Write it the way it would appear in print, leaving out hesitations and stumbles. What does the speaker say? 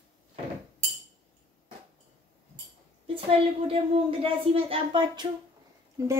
ብትፈልጉ ደግሞ እንግዳ ሲመጣባችሁ እንደ